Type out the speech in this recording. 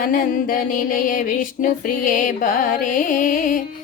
ಆನಂದ ನಿಲಯ ವಿಷ್ಣು ಪ್ರಿಯೇ ಬಾರೇ.